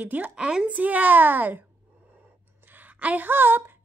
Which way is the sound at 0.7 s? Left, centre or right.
Right.